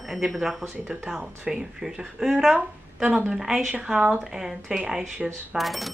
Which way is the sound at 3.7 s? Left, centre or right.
Centre.